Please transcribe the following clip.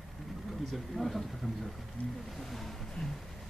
No to taka kamizelka.